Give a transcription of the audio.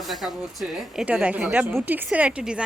দেখাবো হচ্ছে এটা দেখেন, এটা বুটিক্সের একটা ডিজাইন।